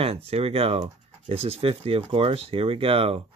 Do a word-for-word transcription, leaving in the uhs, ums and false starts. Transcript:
Here we go. This is fifty, of course. Here we go.